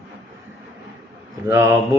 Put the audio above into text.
రాముడు.